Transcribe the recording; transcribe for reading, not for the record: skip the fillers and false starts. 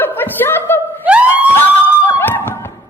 Початок.